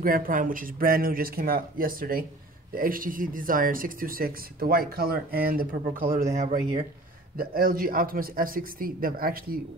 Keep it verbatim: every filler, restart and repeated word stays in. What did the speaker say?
Grand Prime, which is brand new, just came out yesterday. The H T C Desire six two six, the white color and the purple color they have right here. The L G Optimus F sixty, they've actually